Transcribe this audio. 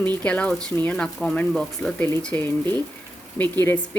మీకు ఎలా వచ్చినాయో నాకు కామెంట్ బాక్స్లో తెలియచేయండి. మీకు ఈ రెసిపీ.